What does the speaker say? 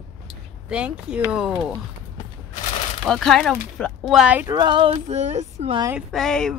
Thank you. What kind of white roses? My favorite.